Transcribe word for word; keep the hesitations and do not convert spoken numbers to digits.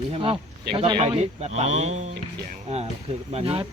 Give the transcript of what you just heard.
นี้ใช่ไหม เอ้า แล้วก็ไปนี้แบบปากนี้ เฉียงเฉียง อ่าคือมานี้